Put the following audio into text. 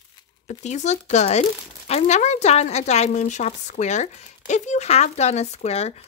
But these look good. I've never done a DIYMoon Shop square. If you have done a square,